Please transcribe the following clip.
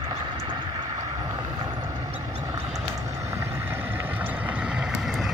(no speech)